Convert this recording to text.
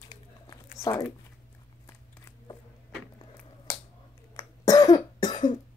Sorry.